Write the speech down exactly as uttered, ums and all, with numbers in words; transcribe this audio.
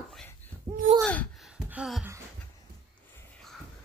What?